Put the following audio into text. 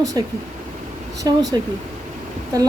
সমস্যা কি? সমস্যা কি? তার।